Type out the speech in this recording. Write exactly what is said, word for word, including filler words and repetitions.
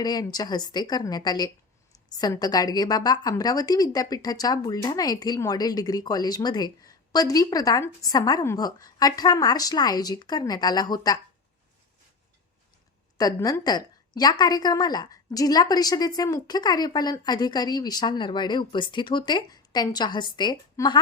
यांच्या हस्ते करण्यात आले. संत गाडगेबाबा अमरावती विद्यापीठाच्या बुलढाणा येथील मॉडेल डिग्री कॉलेजमध्ये पदवी प्रदान समारंभ अठरा मार्चला आयोजित करण्यात आला होता. तदनंतर या कार्यक्रमाला जिल्हा परिषदेचे मुख्य कार्यपालन अधिकारी विशाल नरवाडे उपस्थित होते. त्यांच्या हस्ते महा.